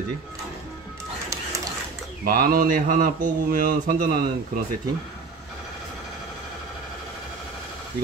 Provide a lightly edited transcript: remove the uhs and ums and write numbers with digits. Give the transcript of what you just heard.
되지? 10,000원에 하나 뽑으면 선전하는 그런 세팅?